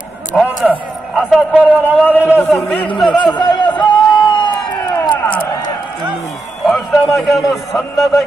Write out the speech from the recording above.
Qoldi. Asad polvon omadini bersin. Bitta qarsak bo'lsin. O'ktam akamiz sunnat.